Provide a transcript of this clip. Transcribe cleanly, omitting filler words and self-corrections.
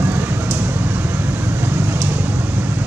(no speech)